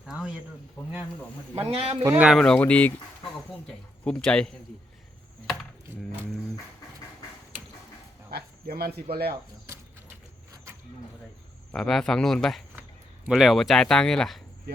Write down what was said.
ถ้าเฮาเฮ็ดผลงานมันออกมาดี มันงาม ผลงานมันออกมาดี เขาก็ภูมิใจ ภูมิใจ จังซี่ ไปเดี๋ยวมันสิบ่แล้ว ลุงก็ได้ ไปไปฝั่งนู่นไปบ่แล้วบ่จ่ายตังค์นี่ล่ะ